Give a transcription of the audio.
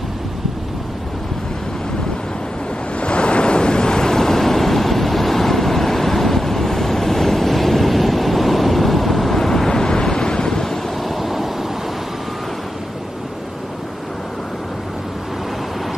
(no speech)